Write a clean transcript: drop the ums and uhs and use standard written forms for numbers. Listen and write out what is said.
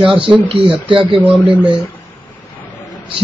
प्यार सिंह की हत्या के मामले में।